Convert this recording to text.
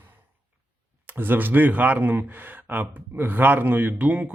Завжди гарною думкою.